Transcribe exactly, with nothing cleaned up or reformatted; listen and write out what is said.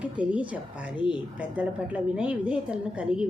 తెలియచెప్పాలి. పెద్దల పట్ల వినయ విధేయతలను కలిగి.